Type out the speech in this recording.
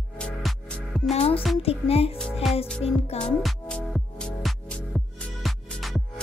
Now some thickness has been come.